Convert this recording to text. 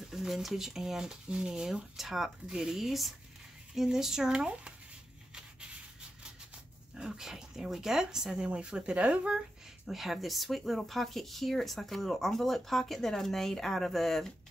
Vintage and new top goodies in this journal. Okay, there we go. So then we flip it over. We have this sweet little pocket here. It's like a little envelope pocket that I made out of a